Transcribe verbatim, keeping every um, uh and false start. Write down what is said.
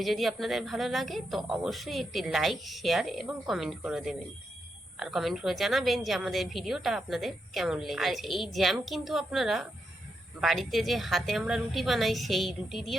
যদি আপনাদের ভালো লাগে তো অবশ্যই একটি লাইক, শেয়ার এবং কমেন্ট করে দেবেন। আর কমেন্ট করে জানাবেন যে আমাদের ভিডিওটা আপনাদের কেমন লেগেছে। আর এই জ্যাম কিন্তু আপনারা বাড়িতে যে হাতে আমরা রুটি বানাই সেই রুটি দিয়ে।